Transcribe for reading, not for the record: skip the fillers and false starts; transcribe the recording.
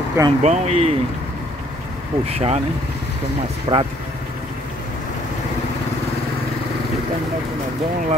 Cambão e puxar, né? Fica mais prático. Aqui terminou o Tonobom, lá.